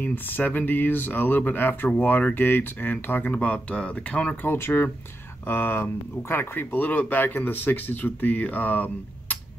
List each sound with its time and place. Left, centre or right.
0.0 s speech: left
3.3 s speech: centre
4.4 s speech: left